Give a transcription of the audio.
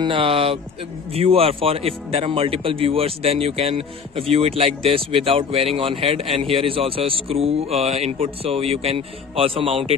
Viewer for if there are multiple viewers, then you can view it like this without wearing on head. And here is also a screw input, so you can also mount it.